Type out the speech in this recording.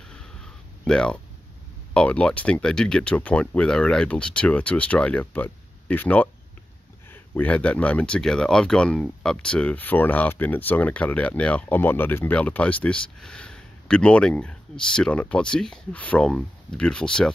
Now, I would like to think they did get to a point where they were able to tour to Australia, but if not, we had that moment together. I've gone up to 4.5 minutes, so I'm going to cut it out now. I might not even be able to post this. Good morning, Sit On It Potsy, from the beautiful South